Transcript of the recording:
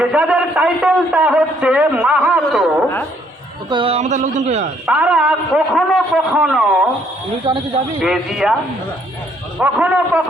যাদের টাইটেলটা হচ্ছে মাহাতো, আমাদের লোকজন কই আর? তারা কখনো কখনো বেদিয়া, কখনো কখনো।